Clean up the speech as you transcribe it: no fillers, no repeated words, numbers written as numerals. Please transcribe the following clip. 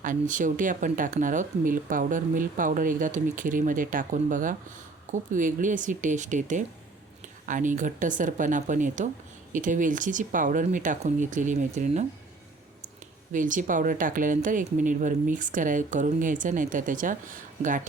आणि शेवटी आपण टाकणार आहोत milk powder. Milk powder एकदा तुम्ही खिरीमध्ये टाकून बघा, खूप वेगळी अशी टेस्ट येते आणि घट्टसरपणा पण येतो. इथे वेलचीची पावडर मी टाकून घेतलेली मैत्रिणींनो. वेलची पावडर टाकल्यानंतर एक मिनिटभर मिक्स करून घ्यायचं, नाहीतर त्याच्या गाठी.